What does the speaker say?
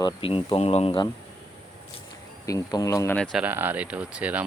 আবার Pingpong longan, Pingpong লঙ্গানের চারা। আর এটা হচ্ছে রাম।